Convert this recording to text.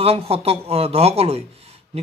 শতক দশকলৈ।